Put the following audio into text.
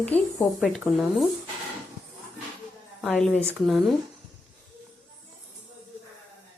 పోపు పెట్టుకున్నాము. ఆయిల్ వేసుకున్నాను.